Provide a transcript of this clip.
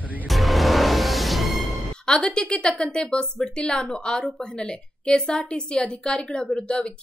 ಅಗತ್ಯಕ್ಕೆ ತಕ್ಕಂತೆ ಬಸ್ ಬಿಡ್ತಿಲ್ಲ ಅನ್ನೋ ಆರೋಪ ಹಿನ್ನೆಲೆ ಕೆಎಸ್ಆರ್ಟಿಸಿ ಅಧಿಕಾರಿಗಳ ವಿರುದ್ಧ.